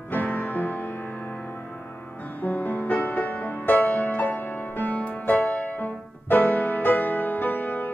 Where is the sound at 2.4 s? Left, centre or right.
Left.